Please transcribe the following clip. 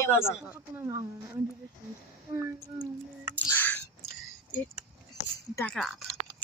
It wasn't. Back up.